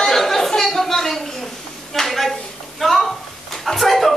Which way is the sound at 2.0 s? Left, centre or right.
Centre.